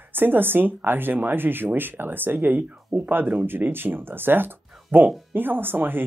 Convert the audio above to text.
Sendo assim, as demais regiões, elas seguem aí o padrão direitinho, tá certo? Bom, em relação à